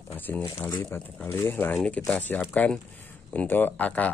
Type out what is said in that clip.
Sini kali, batu kali. Nah, ini kita siapkan untuk AK.